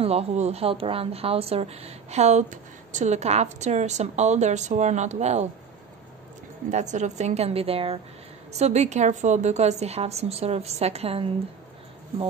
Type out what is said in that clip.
Who will help around the house or help to look after some elders who are not well. That sort of thing can be there. So be careful, because you have some sort of second